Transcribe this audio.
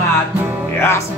Yes.